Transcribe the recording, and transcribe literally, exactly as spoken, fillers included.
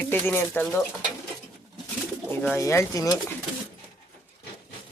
ಇಟ್ಟಿದ್ದೀನಿ ಅಂತಂದು ಈಗ ಹೇಳ್ತೀನಿ.